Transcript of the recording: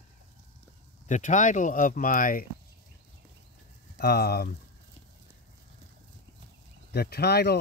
The title of my the title